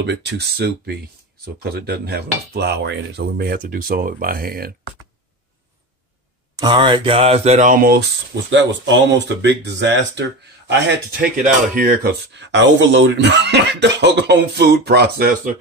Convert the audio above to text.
Bit too soupy, so because it doesn't have enough flour in it, so we may have to do some of it by hand. All right, guys, that was almost a big disaster. I had to take it out of here because I overloaded my doggone food processor.